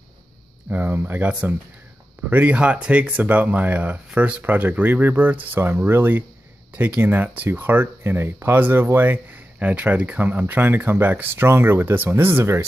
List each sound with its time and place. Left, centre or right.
0.7 s speech: right